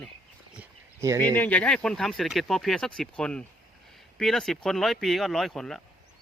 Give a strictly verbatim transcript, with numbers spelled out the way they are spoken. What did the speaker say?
เฮียนี่ ปีหนึ่งอยากจะให้คนทำเศรษฐกิจพอเพียงสักสิบคน ปีละสิบคนร้อยปีก็ร้อยคนละ